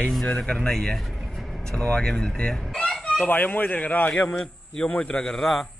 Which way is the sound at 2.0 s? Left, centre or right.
Centre.